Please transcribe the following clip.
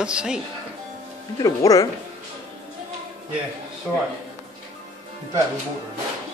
God's sake. A bit of water. Yeah, it's alright. You better with water in it.